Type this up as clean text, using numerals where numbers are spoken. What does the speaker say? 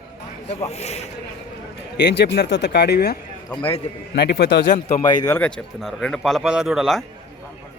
ఏం చెప్పినారు తాత కాడివి? 95 చెప్పింది. 95,000, 95,000గా చెప్తున్నారు. రెండు పలపల దూడలా?